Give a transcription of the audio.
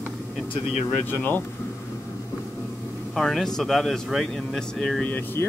Into the original harness, so that is right in this area here.